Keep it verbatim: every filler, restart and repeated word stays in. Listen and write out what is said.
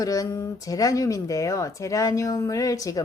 은 제라늄인데요. 제라늄을 지금